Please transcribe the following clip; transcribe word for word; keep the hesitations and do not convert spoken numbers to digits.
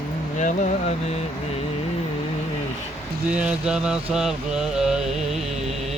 Yalan imiş diye cana sardı.